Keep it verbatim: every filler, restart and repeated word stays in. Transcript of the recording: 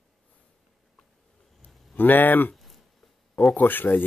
Nem. Okos legyél.